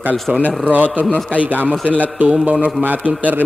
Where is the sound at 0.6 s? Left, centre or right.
Right.